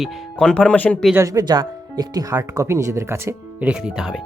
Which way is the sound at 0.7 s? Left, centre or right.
Left.